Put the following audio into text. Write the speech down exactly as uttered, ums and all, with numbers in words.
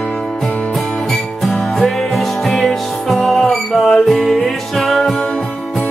Seh ich dich vor Malege.